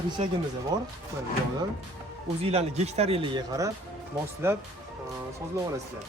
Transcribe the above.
Рычаг imiz bor. Mana bu yoqdan o'zinglarni gektaringlarga qarab moslab sozlab olasizlar.